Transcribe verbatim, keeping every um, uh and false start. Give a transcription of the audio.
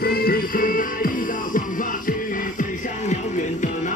你从大义到光华去，奔向遥远的那。